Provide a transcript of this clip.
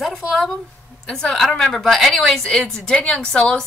That a full album? And so I don't remember, but anyways, it's Jinyoung solo.